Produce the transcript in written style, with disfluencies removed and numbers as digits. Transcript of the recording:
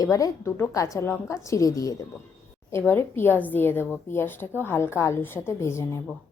এবারে দুটো কাঁচা লঙ্কা চিড়ে দিয়ে দেবো। এবারে পেঁয়াজ দিয়ে দেবো। পেঁয়াজটাকেও হালকা আলুর সাথে ভেজে নেব।